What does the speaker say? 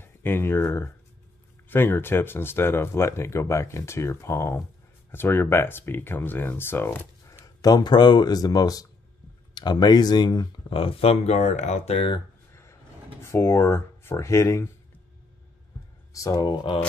In your fingertips instead of letting it go back into your palm. That's where your bat speed comes in. So ThumbPro is the most amazing thumb guard out there for hitting. So